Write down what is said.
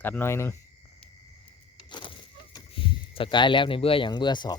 กันหน่อยหนึง สกายแล็บนี่เบื่อหยัง เบื่อสอบ